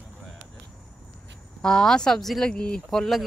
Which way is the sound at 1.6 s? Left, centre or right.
Centre.